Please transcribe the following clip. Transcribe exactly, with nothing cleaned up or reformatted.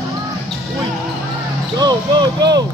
Uy! Go, go, go!